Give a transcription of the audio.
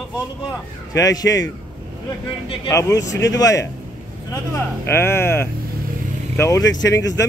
Oğlu bu. Sen şey. Şurada köyündeki. Ha bunun sünneti var ya. Sünneti var. He. Ta oradaki senin kız değil.